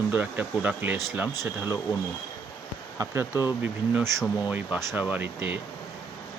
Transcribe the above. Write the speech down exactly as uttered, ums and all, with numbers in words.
সুন্দর একটা প্রোডাক্ট নিয়ে এসলাম, সেটা হলো অনু। আপনারা তো বিভিন্ন সময় বাসা বাড়িতে।